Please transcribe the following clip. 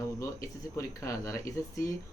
বলবো এসএসসি পরীক্ষা, যারা এসএসসি।